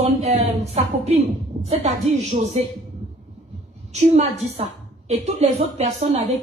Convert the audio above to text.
Sa copine, c'est-à-dire José. Tu m'as dit ça. Et toutes les autres personnes avec